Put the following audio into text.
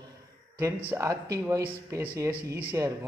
Tense active voice, passive voice ஈஸியாக இருக்கும்.